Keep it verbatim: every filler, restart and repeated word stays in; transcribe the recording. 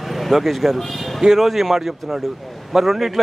లోకేష్ గారు. ఈ రోజు ఈ మాట చెప్తున్నాడు. మరి రెండింటిలో.